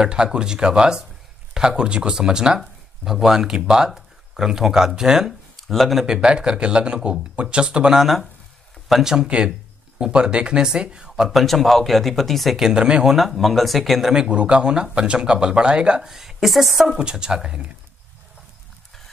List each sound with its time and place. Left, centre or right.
0.0 s speech: centre
5.6 s speech: centre
6.0 s speech: centre
8.0 s speech: centre
11.2 s speech: centre
12.5 s speech: centre
13.1 s speech: centre
14.1 s speech: centre
16.1 s speech: centre
17.0 s speech: centre